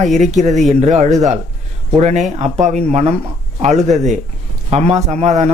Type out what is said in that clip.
இருக்கிறது என்று அழுதாள். உடனே அப்பாவின் மனம் அழுதது. அம்மா சமாதானம்.